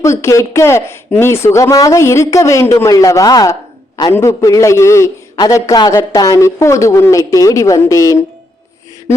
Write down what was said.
கேட்க நீ சுகமாக இருக்க வேண்டுமல்லவா? அன்பு பிள்ளையே, அதற்காகத்தான் இப்போது உன்னை தேடி வந்தேன்.